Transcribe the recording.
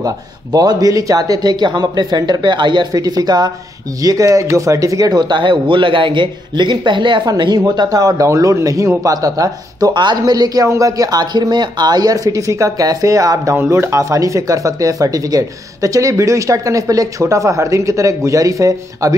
बहुत भी चाहते थे कि हम अपने सेंटर पे IRCTC का ये जो सर्टिफिकेट होता है वो लगाएंगे, लेकिन पहले ऐसा नहीं होता था और डाउनलोड नहीं हो पाता था। तो आज मैं लेके आऊंगा कि आखिर में IRCTC का कैसे आप डाउनलोड आसानी से कर सकते हैं सर्टिफिकेट। तो चलिए वीडियो स्टार्ट करने से पहले एक छोटा सा हर दिन की तरह गुजारिश है, अभी।